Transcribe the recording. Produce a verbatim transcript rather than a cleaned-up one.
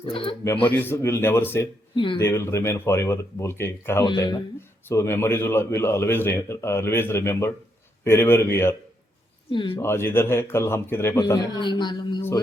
Memories will never say, they will remain forever बोल के कहा होता है ना। So memories will always always remember wherever we are. आज इधर है, कल हम किधर है, पता नहीं। नहीं मालूम है। सो।